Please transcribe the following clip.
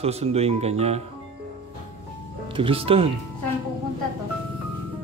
Susunduin ka niya. Ito, Crystal. Saan pupunta to?